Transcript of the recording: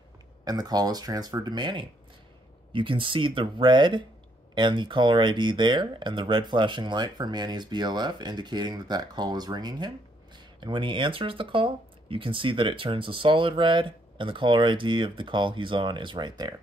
And the call is transferred to Manny. You can see the red and the caller ID there, and the red flashing light for Manny's BLF indicating that that call is ringing him. And when he answers the call, you can see that it turns a solid red, and the caller ID of the call he's on is right there.